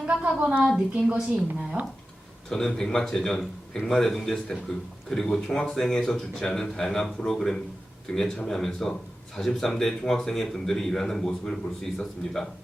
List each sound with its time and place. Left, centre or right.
0.0 s a sound: right
0.9 s a woman's voice: centre
2.5 s speech: centre